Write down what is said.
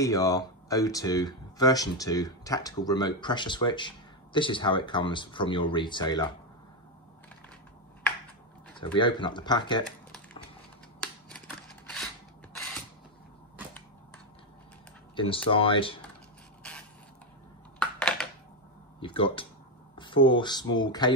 PR02 version 2 tactical remote pressure switch. This is how it comes from your retailer. So we open up the packet. Inside, you've got four small